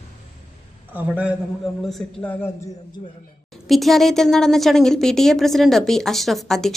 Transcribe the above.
അവിടെ നമ്മൾ സെറ്റിലാകെ അഞ്ച് പേരുണ്ടായിരുന്നു. വിദ്യാലയത്തിൽ നടന്ന ചടങ്ങിൽ PTA president P Ashraf അധ്യക്ഷനായി.